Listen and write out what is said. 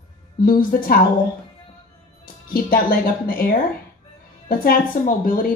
Lose the towel. Keep that leg up in the air. Let's add some mobility.